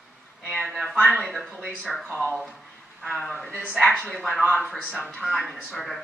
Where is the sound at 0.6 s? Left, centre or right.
Centre.